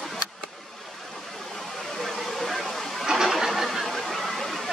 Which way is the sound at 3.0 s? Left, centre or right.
Centre.